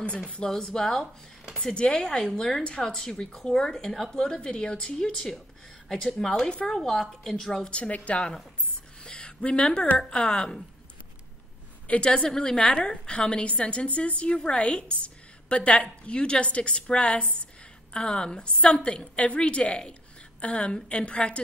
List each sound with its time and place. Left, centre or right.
0.5 s a woman's voice: centre
1.6 s a woman's voice: left
2.6 s a woman's voice: left
3.7 s a woman's voice: centre
4.2 s a woman's voice: centre
5.9 s a woman's voice: centre
7.7 s a woman's voice: left
9.0 s a sound: left
9.9 s a woman's voice: centre
12.0 s a woman's voice: left